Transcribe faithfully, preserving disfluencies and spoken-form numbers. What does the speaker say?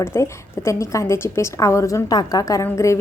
आवडते तर त्यांनी कांद्याची पेस्ट आवर्जून टाका, कारण ग्रेव्ही.